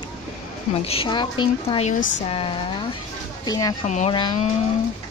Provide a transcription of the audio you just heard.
Mag-shopping tayo sa pinakamurang.